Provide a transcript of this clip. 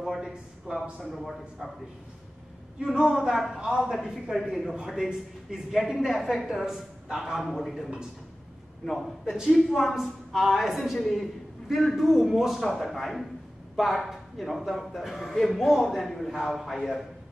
Robotics clubs and robotics competitions. You know that all the difficulty in robotics is getting the effectors that are more deterministic. You know, the cheap ones essentially will do most of the time, but you know, you pay more, then you will have higher